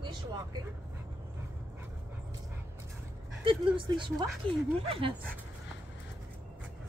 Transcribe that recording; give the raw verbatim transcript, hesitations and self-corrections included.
Leash walking. Good loose leash walking, yes.